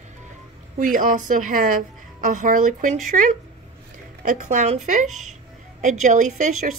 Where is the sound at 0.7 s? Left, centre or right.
Right.